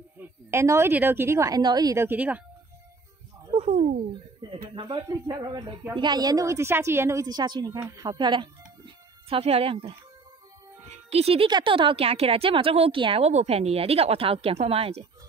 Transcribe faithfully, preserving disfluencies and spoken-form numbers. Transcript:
沿路一直落去，你看，沿路一直落去，你看，呼呼。你看沿路一直下去，沿路一直下去，你看好漂亮，超漂亮的。其实你共倒头行起来，这嘛足好行的，我无骗你啊。你共回头行看觅者。